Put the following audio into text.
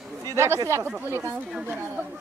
Bă, se dacă pune că am.